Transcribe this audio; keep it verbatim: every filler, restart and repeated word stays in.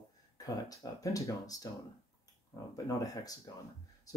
cut uh, pentagon stone, uh, but not a hexagon. So